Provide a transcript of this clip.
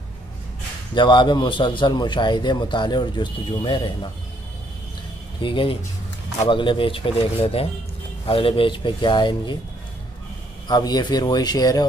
जवाब है मुसलसल मुशाहिदे, मुताले और जुस्तजू में रहना। ठीक है जी। अब अगले पेज पे देख लेते हैं, अगले पेज पे क्या है इनकी। अब ये फिर वही शेर है।